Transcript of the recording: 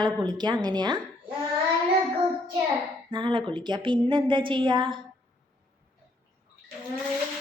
നാളെ കുളിക്കാം. അങ്ങനെയാ? നാളെ കുളിക്കാം. പിന്നെന്താ ചെയ്യാ?